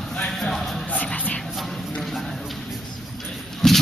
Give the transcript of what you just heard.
すいません。